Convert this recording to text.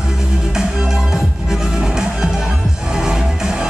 (no speech)